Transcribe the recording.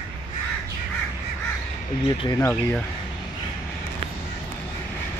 ये ट्रेन आ गई है।